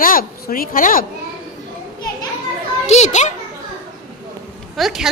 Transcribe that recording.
খারাপ, শরীর খারাপ কি এটা? খেলা।